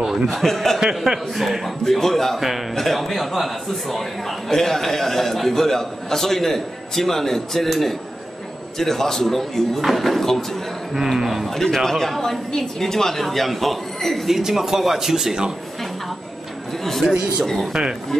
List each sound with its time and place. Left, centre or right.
0.3 s speech: centre
0.7 s a man's voice: centre
2.0 s a man's voice: centre
8.7 s speech: centre
10.9 s a man's voice: centre
11.4 s a man's voice: centre
14.3 s a man's voice: centre
17.0 s a man's voice: right